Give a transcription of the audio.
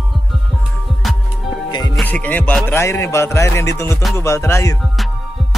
Kayak ini kayaknya bal terakhir nih, bal terakhir yang ditunggu-tunggu, bal terakhir.